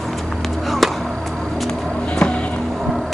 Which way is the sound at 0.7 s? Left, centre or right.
Centre.